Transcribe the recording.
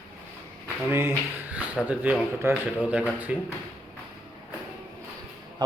আমি ছাদের যে অংশটা সেটাও দেখাচ্ছি।